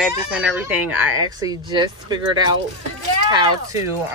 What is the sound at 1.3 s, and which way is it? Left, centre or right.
Speech, centre.